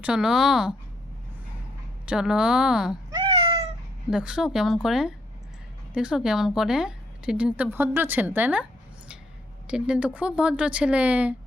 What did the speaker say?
চলো চলো, দেখছো কেমন করে, দেখছো কেমন করে। টিনটিন তো ভদ্র ছেলে, তাই না? টিনটিন তো খুব ভদ্র ছেলে।